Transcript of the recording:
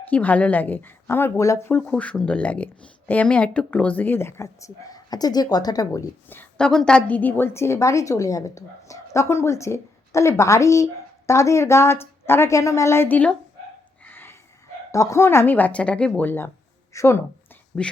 কি ভালো লাগে। আমার গোলাপ ফুল খুব সুন্দর লাগে, তাই আমি একটু ক্লোজে গিয়ে দেখাচ্ছি। আচ্ছা, যে কথাটা বলি, তখন তার দিদি বলছে বাড়ি চলে যাবে তো, তখন বলছে তাহলে বাড়ি তাদের গাছ তারা কেন মেলায় দিল? তখন আমি বাচ্চাটাকে বললাম, শোনো।